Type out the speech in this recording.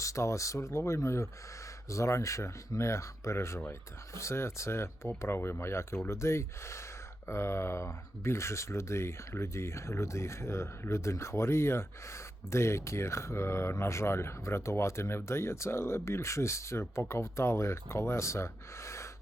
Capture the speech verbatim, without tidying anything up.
Сталося з свердловиною, заранше не переживайте. Все це поправимо, як і у людей. Е, Більшість людей, людей, людей, е, людей хворіє, деяких, е, на жаль, врятувати не вдається, але більшість поковтали колеса.